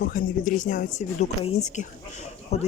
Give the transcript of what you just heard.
Трохи не відрізняються від українських.